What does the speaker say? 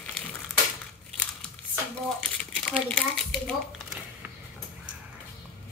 脂肪。これが脂肪。